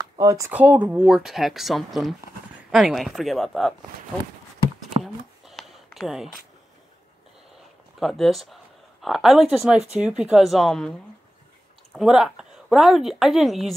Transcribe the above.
It's called Wartech something. Anyway, forget about that. Oh, the camera. Okay. Got this. I like this knife too because, I didn't use